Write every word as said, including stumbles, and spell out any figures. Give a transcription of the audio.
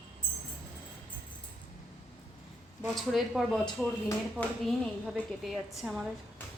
বছরের পর বছর, দিনের পর দিন এইভাবে কেটে যাচ্ছে আমাদের।